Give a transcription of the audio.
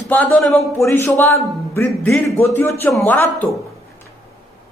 উৎপাদন এবং পরিষেবা বৃদ্ধির গতি হচ্ছে মারাত্মক।